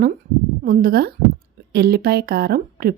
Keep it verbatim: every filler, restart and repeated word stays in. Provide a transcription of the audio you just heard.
ముందుగా ఎల్లిపాయ కారం ప్రిపేర్.